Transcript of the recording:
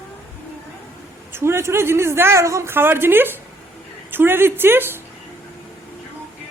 ছুঁড়ে ছুঁড়ে জিনিস দেয়, ওরকম খাওয়ার জিনিস ছুঁড়ে দিচ্ছিস।